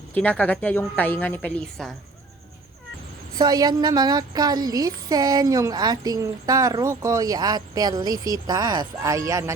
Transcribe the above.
Kinakagat niya yung tainga ni Felisa. So ayan na mga kalisen, yung ating tarukoy at Felicitas. Ayan.